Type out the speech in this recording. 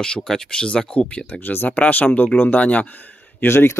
Szukać przy zakupie. Także zapraszam do oglądania. Jeżeli